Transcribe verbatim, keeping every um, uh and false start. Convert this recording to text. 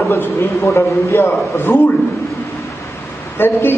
Supreme Court of India ruled that.